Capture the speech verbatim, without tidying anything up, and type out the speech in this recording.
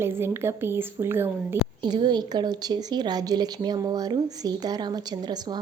Pleasant గా, peaceful గా ఉంది. ఇదిగో ఇక్కడ వచ్చేసి రాజ్యలక్ష్మి అమ్మవారు, సీతారామచంద్ర స్వామి.